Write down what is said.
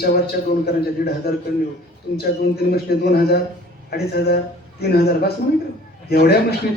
वरच्या दोन करांच्या 1,500 करणे हो. तुमच्या दोन तीन मशनी 2,000, 2,500, 3,000 बस म्हणा का एवढ्या मशनी.